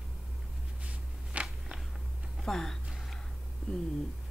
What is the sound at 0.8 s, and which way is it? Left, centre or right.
Walk, right.